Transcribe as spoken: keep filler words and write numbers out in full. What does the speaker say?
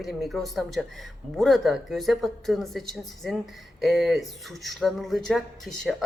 Migros'ta mı? Burada göze battığınız için sizin e, suçlanılacak kişi.